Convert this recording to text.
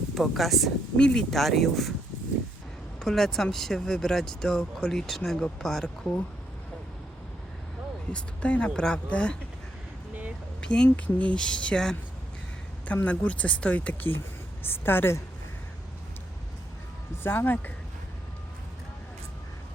Pokaz militariów. Polecam się wybrać do okolicznego parku. Jest tutaj naprawdę piękniście. Tam na górce stoi taki stary zamek.